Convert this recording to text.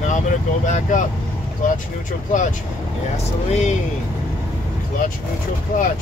Now I'm going to go back up. Clutch, neutral, clutch. Gasoline. Clutch, neutral, clutch.